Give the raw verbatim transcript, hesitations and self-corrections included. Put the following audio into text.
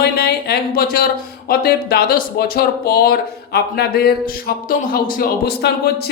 নেয় এক বছর, অতএব দ্বাদশ বছর পর আপনাদের সপ্তম হাউসে অবস্থান করছে।